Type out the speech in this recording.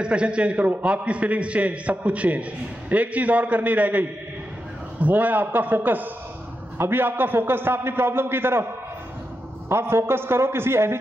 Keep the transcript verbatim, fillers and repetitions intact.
Expression change करो, आपकी feelings change, सब कुछ चेंज। एक चीज और करनी रह गई, वो है आपका फोकस। अभी आपका फोकस था अपनी प्रॉब्लम की तरफ, आप फोकस करो किसी ऐसी।